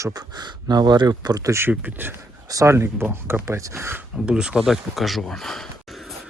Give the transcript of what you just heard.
Щоб наварив, проточив під сальник, бо капець. Буду складати, покажу вам.